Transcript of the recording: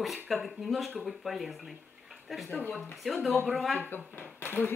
Как немножко быть полезной. Так что вот, всего доброго.